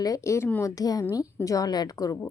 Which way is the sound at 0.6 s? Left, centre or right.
Left.